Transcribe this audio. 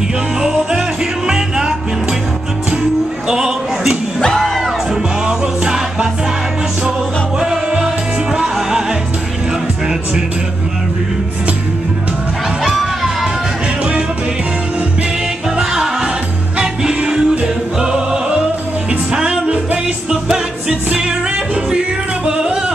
You know that hear me knocking with the two of these. Tomorrow side by side we show the world what's right. I'm touching up my roots tonight. And we'll be big, blind, and beautiful. It's time to face the facts, it's irrefutable.